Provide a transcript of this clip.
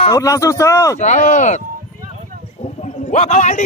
Saut langsung, saut. Saut. Wah, bawa Aldi.